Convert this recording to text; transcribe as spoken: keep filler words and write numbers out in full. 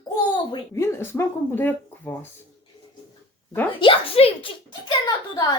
Ковий. Він смаком буде як квас. Да? Як живчик, тільки натуральний.